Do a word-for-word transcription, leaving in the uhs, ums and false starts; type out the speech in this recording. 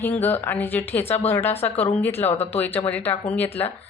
हिंग आणि जे ठेचा भरडा असा करून घेतला होता तो याच्यामध्ये टाकून घेतला.